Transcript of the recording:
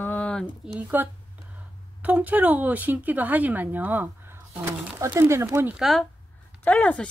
이것 통째로 심기도 하지만요. 어떤 데는 보니까 잘라서.